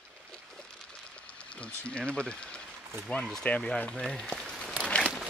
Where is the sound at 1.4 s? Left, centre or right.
Left.